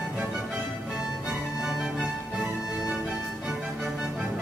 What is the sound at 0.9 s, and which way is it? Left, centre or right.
Music, centre.